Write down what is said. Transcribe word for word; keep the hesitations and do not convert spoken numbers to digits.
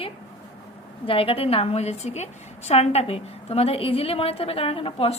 জায়গাটির নাম হয়ে যাচ্ছে কি সান্টাফে। তোমাদের ইজিলি মনে থাকবে, কারণ এখানে।